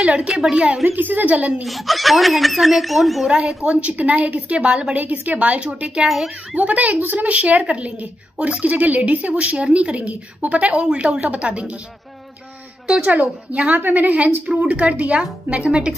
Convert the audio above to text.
लड़के बढ़िया है, उन्हें किसी से जलन नहीं है। कौन हैंडसम है, कौन गोरा है, कौन चिकना है, किसके बाल बड़े, किसके बाल छोटे, क्या है, वो पता है एक दूसरे में शेयर कर लेंगे। और इसकी जगह लेडीज है वो शेयर नहीं करेंगी, वो पता है और उल्टा उल्टा बता देंगी। तो चलो यहाँ पे मैंने हेंस प्रूव्ड कर दिया मैथमेटिक्स।